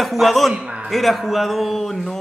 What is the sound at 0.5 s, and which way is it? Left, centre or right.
Speech, right.